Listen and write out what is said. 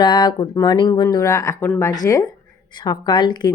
Good morning বন্ধুরা, এখন বাজে সকাল।